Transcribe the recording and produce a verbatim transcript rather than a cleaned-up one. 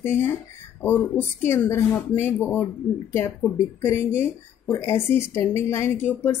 हैं और उसके अंदर हम अपने वो कैप को डिप करेंगे और ऐसी स्टैंडिंग लाइन के ऊपर।